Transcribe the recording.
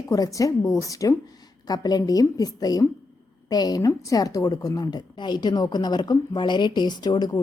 കുറച്ച് ബൂസ്റ്റും കപ്പലണ്ടിയും പിസ്തയും തേനും ചേർത്ത് കൊടുക്കുന്നുണ്ട്. ഡയറ്റ് നോക്കുന്നവർക്കും വളരെ ടേസ്റ്റോട് കൂടി.